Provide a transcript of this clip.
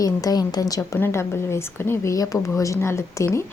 ఇంత ఇంతని చొప్పున డబ్బులు వేసుకుని బియ్యపు భోజనాలు తిని.